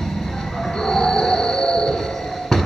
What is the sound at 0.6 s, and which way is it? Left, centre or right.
Music, centre.